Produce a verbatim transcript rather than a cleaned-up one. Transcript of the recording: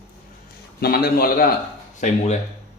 น้ำมันเริ่มร้อนแล้วก็ใส่หมูเลย